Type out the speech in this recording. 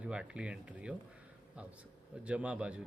આટલી એન્ટ્રીઓ આવશે. જમા બાજુ.